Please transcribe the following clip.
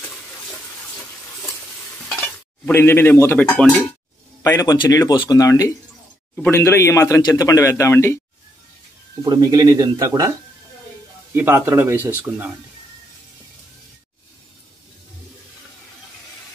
ఇప్పుడు ఇందు మీద మూత పెట్టుకోండి. పైన కొంచెం నీళ్లు పోసుకుందామండి. ఇప్పుడు ఇందులో ఈ మాత్రం చింతపండు వేద్దామండి. ఇప్పుడు మిగిలినది అంతా కూడా ఈ పాత్రలో వేసేసుకుందామండి.